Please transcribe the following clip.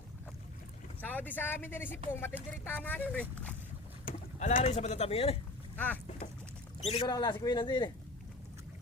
Saudi sa amin din si Pong, matindi rin tama rin eh. Ala rin sa batatabi yan eh. Ha? Dili ko lang wala si Queen nandun eh.